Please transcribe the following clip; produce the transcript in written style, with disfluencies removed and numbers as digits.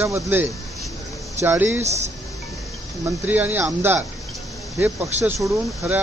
मधले 40 मंत्री आणि आमदार हे पक्ष सोडून खऱ्या.